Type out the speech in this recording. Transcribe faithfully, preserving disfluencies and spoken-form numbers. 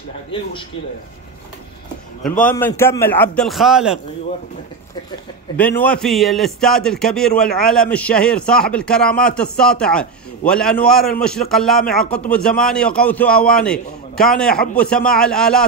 إيه المشكلة يعني؟ المهم نكمل. عبد الخالق أيوه بن وفي، الأستاذ الكبير والعالم الشهير، صاحب الكرامات الساطعة والأنوار المشرقة اللامعة، قطب زماني وغوث أواني، كان يحب سماع الآلات.